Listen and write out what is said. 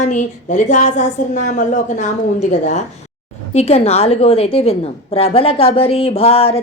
అని లలితా సహస్రనామాల్లో ఒక నామం ఉంది కదా. ఇక నాలుగవదైతే విందాం. ప్రబల కబరీ భారత.